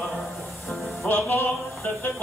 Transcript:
Tu amor se secó.